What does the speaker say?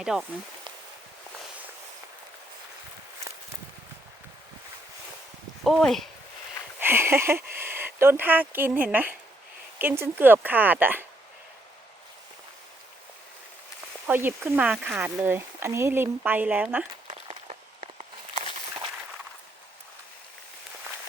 ดอกนึง โอ้ย โดนทากกินเห็นไหม กินจนเกือบขาดอ่ะ พอหยิบขึ้นมาขาดเลย อันนี้ริมไปแล้วนะ